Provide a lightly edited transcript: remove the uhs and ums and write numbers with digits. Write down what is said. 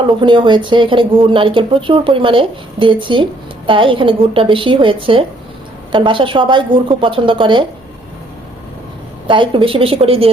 লোভনীয় হয়েছে। এখানে গুড় নারিকেল প্রচুর পরিমাণে দিয়েছি, তাই এখানে গুড়টা বেশি হয়েছে, কারণ বাসার সবাই গুড় খুব পছন্দ করে, তাই একটু বেশি বেশি করেই দিয়ে।